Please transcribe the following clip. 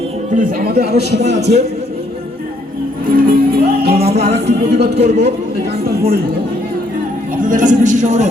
Please, আমাদের আরো সময় আছে, কারণ আমরা আর একটু প্রতিবাদ করবো এই গানটার পরেই। আপনাদের কাছে বিশেষ অনুরোধ।